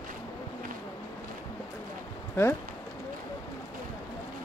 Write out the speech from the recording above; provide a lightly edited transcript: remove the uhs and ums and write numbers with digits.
हैं?